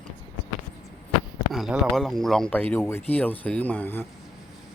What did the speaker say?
แล้วเราก็ลองไปดูไอ้ที่เราซื้อมาฮะ